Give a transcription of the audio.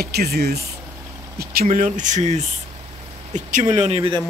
800, 2 million 300, 2 million bir.